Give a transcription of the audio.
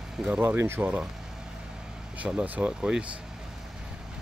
جرار يمشي وراه. ان شاء الله سواق كويس.